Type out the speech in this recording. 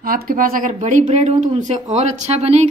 आपके पास अगर बड़ी ब्रेड हो तो उनसे और अच्छा बनेगा।